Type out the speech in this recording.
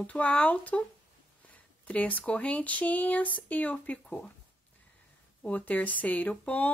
Alto, 3 correntinhas e o picô. O terceiro ponto.